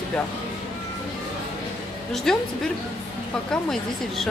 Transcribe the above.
Себя. Ждем теперь, пока мои дети решат.